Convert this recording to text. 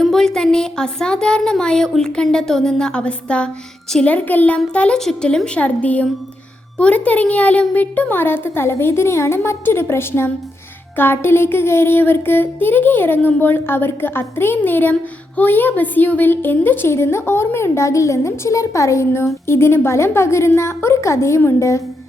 മ്പോൾ തന്നെ അസാധാരണമായ ഉത്കണ്ഠ തോന്നുന്ന അവസ്ഥ. ചിലർക്കെല്ലാം തലചുറ്റലും ഛർദിയും. പുറത്തിറങ്ങിയാലും വിട്ടുമാറാത്ത തലവേദനയാണ് മറ്റൊരു പ്രശ്നം. കാട്ടിലേക്ക് കയറിയവർക്ക് തിരികെ ഇറങ്ങുമ്പോൾ അവർക്ക് അത്രയും നേരം ഹോയ ബസിയുവിൽ എന്തു ചെയ്തെന്ന് ഓർമ്മയുണ്ടാകില്ലെന്നും ചിലർ പറയുന്നു. ഇതിന് ബലം പകരുന്ന ഒരു കഥയുമുണ്ട്.